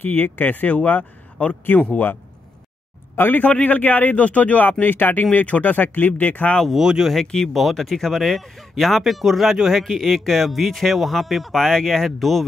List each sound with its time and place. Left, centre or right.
0.0 s speech: left
3.2 s speech: left
5.2 s speech: left
6.7 s speech: centre
7.2 s speech: centre
7.5 s speech: centre